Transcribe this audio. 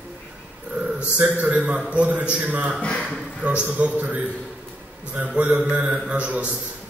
Sektorima, područjima, kao što doktori znaju bolje od mene, nažalost.